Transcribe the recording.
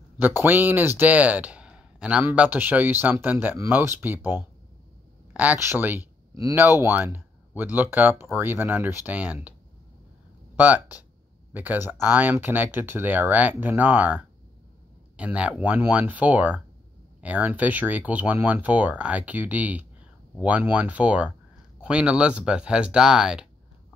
The Queen is dead, and I'm about to show you something that most people, actually no one, would look up or even understand. But because I am connected to the Iraq dinar and that 114, Aaron Fisher equals 114, IQD 114, Queen Elizabeth has died.